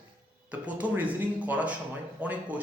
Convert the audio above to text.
তো প্রথম রিজনিং করার সময় অনেক।